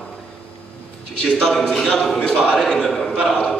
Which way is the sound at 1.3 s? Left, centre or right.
Centre.